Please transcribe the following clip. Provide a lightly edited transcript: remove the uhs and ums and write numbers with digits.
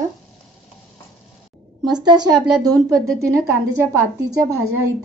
मस्त अशा आपल्या दोन पद्धतीने कांद्याच्या पातीच्या भाज्या.